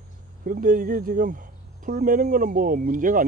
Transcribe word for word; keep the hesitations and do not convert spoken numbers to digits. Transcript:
그런데 이게 지금 풀 매는 거는 뭐 문제가 아니.